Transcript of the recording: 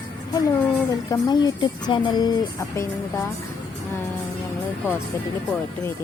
Hello, welcome my YouTube channel. അപ്പോൾ ഇന്നിതാ ഞങ്ങൾ ഹോസ്പിറ്റലിൽ പോയിട്ട് വരിക.